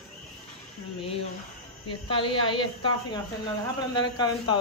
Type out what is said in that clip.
Dios mío. Y esta Lía ahí está sin hacer nada. Deja prender el calentador.